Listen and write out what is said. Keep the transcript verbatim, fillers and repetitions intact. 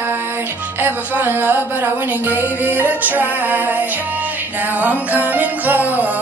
I'd ever fall in love, but I went and gave it a try. Now I'm coming close.